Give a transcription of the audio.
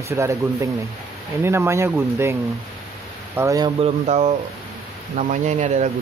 Sudah ada gunting nih. Ini namanya gunting. Kalau yang belum tahu namanya, ini adalah gunting.